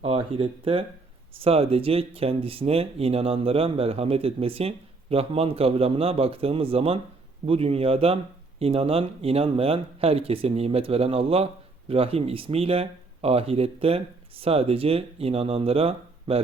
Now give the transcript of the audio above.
Ahirette sadece kendisine inananlara merhamet etmesi. Rahman kavramına baktığımız zaman bu dünyada inanan inanmayan herkese nimet veren Allah, Rahim ismiyle ahirette sadece inananlara